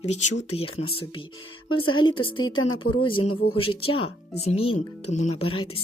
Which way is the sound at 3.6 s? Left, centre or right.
Left.